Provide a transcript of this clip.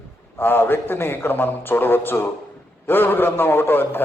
ఆ వ్యక్తిని ఇక్కడ మనం చూడవచ్చు. యోబు గ్రంథం 1వ అధ్యాయం.